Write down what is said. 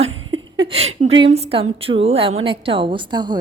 Dreams come true এমন একটা অবস্থা।